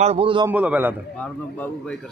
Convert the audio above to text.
મારું પૂરું નામ બોલો પહેલાં તો. મારું નામ બાબુભાઈ.